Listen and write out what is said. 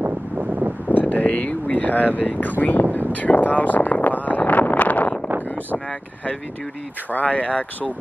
Today we have a clean 2005 gooseneck heavy-duty tri-axle